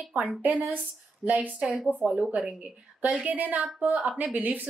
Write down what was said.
Continuous lifestyle को follow करेंगे। कल के दिन आप अपने बिलीफ।